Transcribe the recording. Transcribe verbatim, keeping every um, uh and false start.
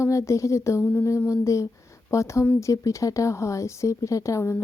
তোমরা দেখেছো তো উনুনের মধ্যে প্রথম যে পিঠাটা হয় সেই পিঠাটা উনুনে।